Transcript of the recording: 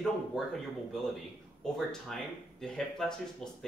You don't work on your mobility, over time, the hip flexors will stay.